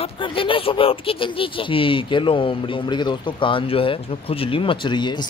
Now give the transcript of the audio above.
कर देना सुबह उठ के जल्दी से। ठीक है लोमड़ी। लोमड़ी के दोस्तों कान जो है उसमें खुजली मच रही है।